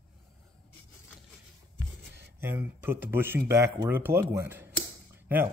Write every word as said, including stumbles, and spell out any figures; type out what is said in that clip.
And put the bushing back where the plug went. Now,